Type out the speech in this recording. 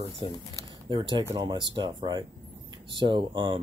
And they were taking all my stuff, right? So,